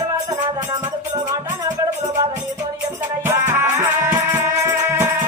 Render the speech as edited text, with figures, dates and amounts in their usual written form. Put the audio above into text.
తర్వాత నా మనసులో మాట, నా కడుపులో బాధ నీతోని చెప్తానయ్యా.